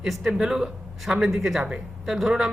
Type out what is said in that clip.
Step value সামনের দিকে যাবে। তাহলে ধরুন।